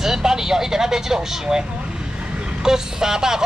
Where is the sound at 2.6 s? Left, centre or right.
Centre.